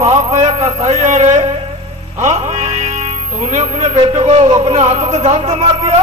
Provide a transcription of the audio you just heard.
बाप है या कसाई है रे? हाँ, तूने अपने बेटे को अपने हाथों से जान से मार दिया।